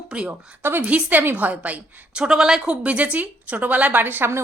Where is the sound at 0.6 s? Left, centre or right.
Right.